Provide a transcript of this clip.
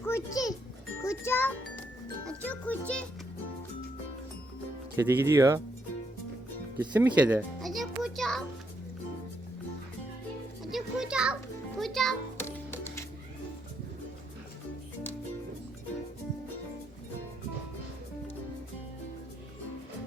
Kuçi, kuçu, acı kuçi. Kedi gidiyor. Gitsin mi kedi? Acı kuçu. Acı kuçu, kuçu.